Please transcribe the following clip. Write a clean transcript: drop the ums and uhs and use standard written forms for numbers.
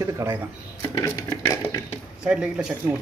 இது கடாய் தான். சைடில் கீழே சட்னி.